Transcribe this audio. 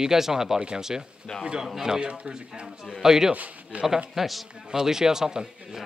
You guys don't have body cams, do you? No. We don't. No, we have cruiser cameras. Yeah. Oh, you do? Yeah. Okay, nice. Well, at least you have something. Yeah.